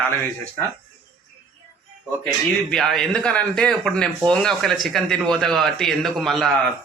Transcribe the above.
తాళం వేసేసిన. ఓకే, ఇది ఎందుకనంటే ఇప్పుడు నేను పోంగా ఒకవేళ చికెన్ తిని పోతా కాబట్టి ఎందుకు మళ్ళా.